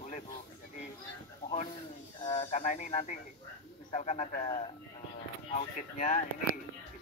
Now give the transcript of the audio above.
Boleh, Bu. Jadi mohon karena ini nanti misalkan ada auditnya ini.